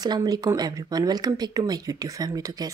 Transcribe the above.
अस्सलाम वालेकुम everyone, welcome back to my YouTube family। तो कैसे